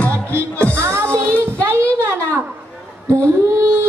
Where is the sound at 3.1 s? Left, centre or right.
Right.